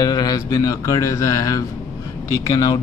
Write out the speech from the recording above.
Error has been occurred as I have taken out.